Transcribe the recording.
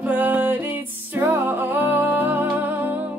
But it's strong.